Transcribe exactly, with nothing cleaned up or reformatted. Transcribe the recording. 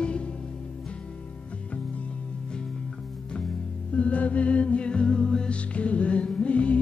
Loving you is killing me.